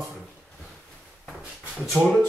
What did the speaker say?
The toilet.